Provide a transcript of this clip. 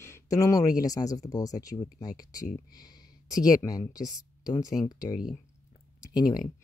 The normal regular size of the balls that you would like to get, man. Just don't think dirty. Anyway.